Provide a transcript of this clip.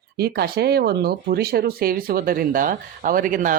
ಈ ಕಷಾಯವನ್ನು ಪುರುಷರು ಸೇವಿಸುವುದರಿಂದ ಅವರಿಗೆ.